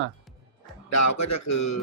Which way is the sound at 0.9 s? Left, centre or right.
Left.